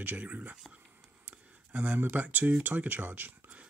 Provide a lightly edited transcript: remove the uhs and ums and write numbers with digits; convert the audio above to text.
J-Ruler. And then we're back to Tiger Charge.